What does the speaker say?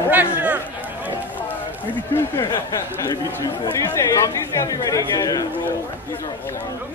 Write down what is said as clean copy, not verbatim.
Maybe Tuesday. Maybe Tuesday. Tuesday, yeah, Tuesday I'll be ready again. These are all.